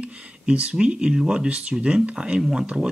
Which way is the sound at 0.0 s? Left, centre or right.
Right.